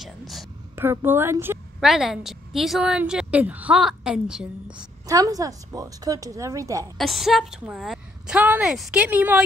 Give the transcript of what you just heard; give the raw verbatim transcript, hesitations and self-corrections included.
Purple engine, red engine, diesel engine, and hot engines. Thomas has sports coaches every day, except when Thomas, get me my